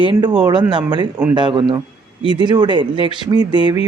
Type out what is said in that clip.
വേണ്ടുവോളം നമ്മളിൽ ഉണ്ടാകുന്നു. ഇതിലൂടെ ലക്ഷ്മി ദേവി.